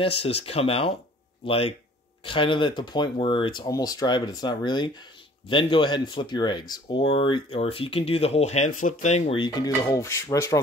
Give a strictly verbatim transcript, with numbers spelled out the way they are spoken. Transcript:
Has come out, like kind of at the point where it's almost dry, but it's not really, then go ahead and flip your eggs. Or, or if you can do the whole hand flip thing where you can do the whole restaurant.